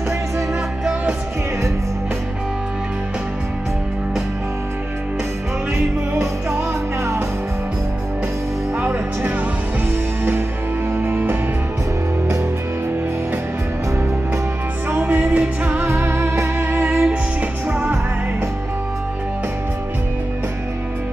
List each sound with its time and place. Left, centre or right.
11.0 s music: right
15.0 s music: right
15.8 s music: right
16.8 s music: centre